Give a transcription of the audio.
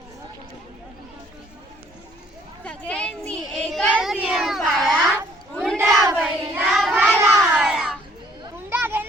सगळ्यांनी एकच नियम पाळा, हुंडा बळीला घाला आळा. हुंडा.